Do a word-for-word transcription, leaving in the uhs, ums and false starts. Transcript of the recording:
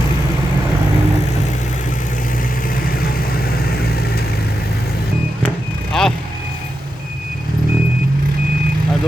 เอา